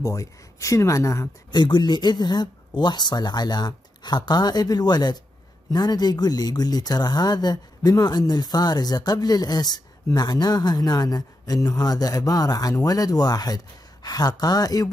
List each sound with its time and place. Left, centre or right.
0.0 s speech: left
1.5 s speech: left